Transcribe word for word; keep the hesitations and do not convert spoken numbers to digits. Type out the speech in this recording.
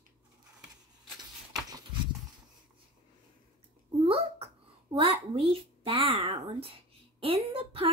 Look what we found in the park.